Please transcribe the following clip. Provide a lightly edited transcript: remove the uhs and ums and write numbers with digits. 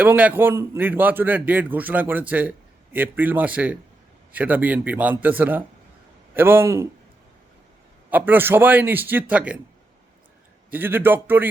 এবং এখন নির্বাচনের ডেট ঘোষণা করেছে এপ্রিল মাসে, সেটা বিএনপি মানতেছে না। এবং আপনারা সবাই নিশ্চিত থাকেন যে যদি ডক্টর